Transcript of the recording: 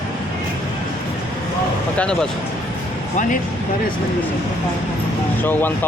Magkano ba? 1.8 pares lang yun. So 1,000.